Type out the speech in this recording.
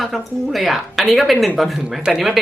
รักทั้งคู่เลยอ่ะ อันนี้ก็เป็น1ต่อ1ไหมแต่นี่มันเป็น